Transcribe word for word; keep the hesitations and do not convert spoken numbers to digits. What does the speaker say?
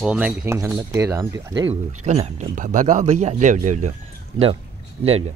ओम ऐं सिंह हनुमते राम। अरे उसका ना भगाओ भैया, ले ले ले ले ले ले।